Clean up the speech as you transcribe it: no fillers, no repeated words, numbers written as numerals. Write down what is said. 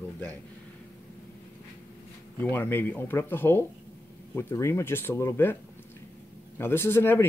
Day. You want to maybe open up the hole with the reamer just a little bit. Now this is an ebony.